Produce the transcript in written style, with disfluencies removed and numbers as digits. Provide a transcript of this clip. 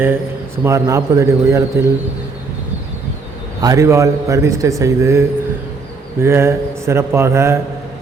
சுமார் 40 அடி உயரத்தில் அரிவாள் பிரதிஷ்டை செய்து மிக சிறப்பாக.